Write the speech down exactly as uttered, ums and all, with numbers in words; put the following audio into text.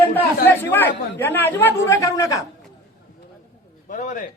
असल्याशिवाय यांना अजिबात उभे करू नका. बरोबर आहे.